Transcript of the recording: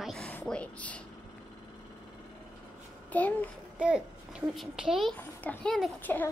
Switch. Then the switch key down here, they can check.